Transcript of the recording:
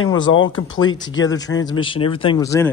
Was all complete together, transmission, everything was in it.